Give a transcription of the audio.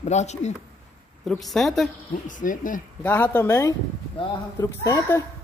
Bratic. Truck Center. Truck Center. Garra também. Garra. Truck Center.